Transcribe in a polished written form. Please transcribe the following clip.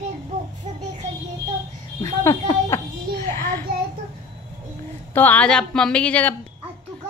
Box देख लिए तो मम्मी का ये आ गया है तो आज आप मम्मी की जगह।